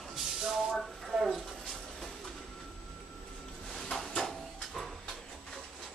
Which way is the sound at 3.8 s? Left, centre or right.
Centre.